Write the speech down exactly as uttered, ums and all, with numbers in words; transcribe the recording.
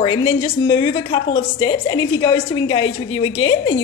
Him, then just move a couple of steps, and if he goes to engage with you again, then you